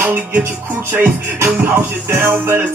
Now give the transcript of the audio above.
Only get your crew chase, and we house you down better.